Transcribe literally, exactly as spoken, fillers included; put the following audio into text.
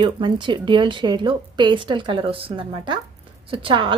మంచి డ్యూయల్ షేడ్లో pastel colour వస్తుందన్నమాట. సో చాలా.